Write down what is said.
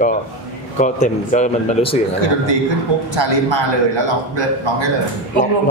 ก็เต็มก็มันรู้สึกอย่างนั้น คือดนตรีขึ้นปุ๊บชาลีฟมาเลยแล้วร้องได้เลย ร้อง